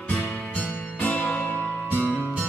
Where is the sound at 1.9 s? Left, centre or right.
Right.